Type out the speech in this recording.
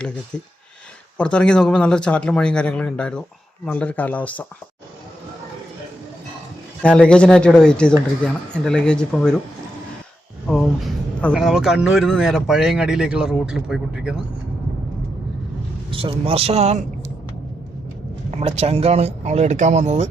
എത്തി. പുറത്തിറങ്ങി നോക്കുമ്പോൾ നല്ലൊരു ചാറ്റലും മഴയും കാര്യങ്ങളൊക്കെ ഉണ്ടായിരുന്നു. നല്ലൊരു കാലാവസ്ഥ. ഞാൻ ലഗേജിനായിട്ട് ഇവിടെ വെയിറ്റ് ചെയ്തുകൊണ്ടിരിക്കുകയാണ്. എന്റെ ലഗേജ് ഇപ്പം വരും. അത് നമ്മൾ കണ്ണൂരിൽ നിന്ന് നേരെ പഴയങ്ങാടിയിലേക്കുള്ള റൂട്ടിൽ പോയിക്കൊണ്ടിരിക്കുന്നത്. മിസ്റ്റർ മർഷാൻ നമ്മുടെ ചങ്കാണ് നമ്മൾ എടുക്കാൻ വന്നത്.